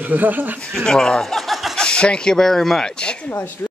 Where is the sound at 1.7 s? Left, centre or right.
Centre.